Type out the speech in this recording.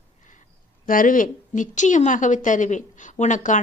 தருவேன், நிச்சயமாகவே தருவேன். உனக்கான.